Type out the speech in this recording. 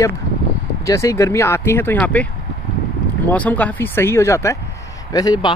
अब जैसे ही गर्मियाँ आती हैं तो यहाँ पे मौसम काफ़ी सही हो जाता है। वैसे।